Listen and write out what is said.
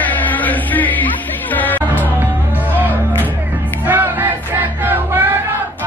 So let's set the world on